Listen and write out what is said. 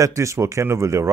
That this volcano will erupt.